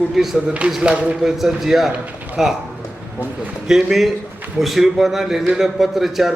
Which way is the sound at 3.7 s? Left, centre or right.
Centre.